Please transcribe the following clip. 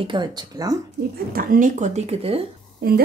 வச்சுக்கலாம். இப்போ தண்ணி கொதிக்குது. இந்த